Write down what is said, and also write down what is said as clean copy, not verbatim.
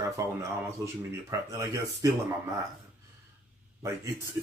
Follow me on all my social media. Like, it's still in my mind. Like, it's